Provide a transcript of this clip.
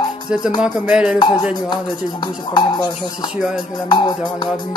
Exactement comme elle, elle le faisait durant les 12 premiers mois. J'en suis sûr que l'amour te rendra.